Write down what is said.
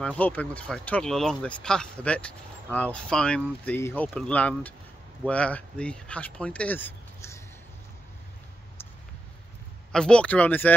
I'm hoping that if I toddle along this path a bit, I'll find the open land where the hashpoint is. I've walked around this